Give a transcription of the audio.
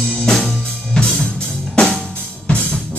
(no speech)